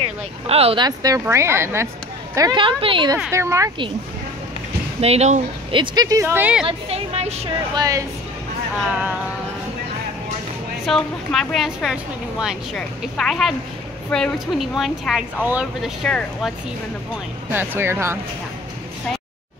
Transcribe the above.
Like, oh, that's their brand. That's their company. That's their marking. They don't. It's 50 cents. Let's say my shirt was, so my brand's Forever 21 shirt. If I had Forever 21 tags all over the shirt, what's even the point? That's weird, huh? Yeah.